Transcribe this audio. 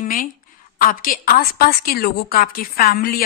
में आपके आसपास के लोगों का, आपकी फैमिली।